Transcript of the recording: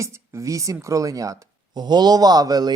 6-8 кроленят. Голова велика.